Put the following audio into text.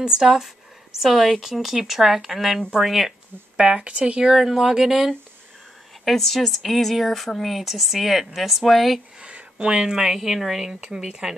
And stuff, so I can keep track and then bring it back to here and log it in. It's just easier for me to see it this way when my handwriting can be kind